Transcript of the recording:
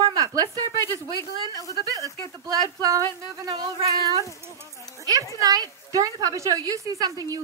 Warm up. Let's start by just wiggling a little bit. Let's get the blood flowing, moving all around. If tonight, during the puppet show, you see something you